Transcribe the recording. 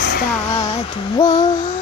Start.